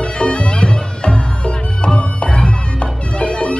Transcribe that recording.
(no speech)